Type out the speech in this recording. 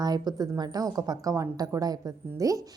అయిపోతుంది అన్నమాట. ఒక పక్క వంట కూడా అయిపోతుంది.